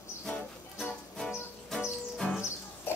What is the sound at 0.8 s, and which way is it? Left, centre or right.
Music, centre.